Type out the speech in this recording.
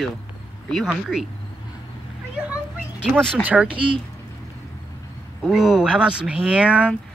Are you hungry? Are you hungry? Do you want some turkey? Ooh, how about some ham?